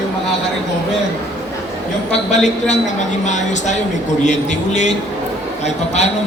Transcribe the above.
Makaka-recover. Yung pagbalik lang na maging maayos tayo, may kuryente ulit, kahit papaano.